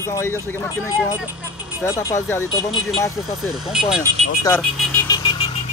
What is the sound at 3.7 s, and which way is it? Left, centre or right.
Speech, centre.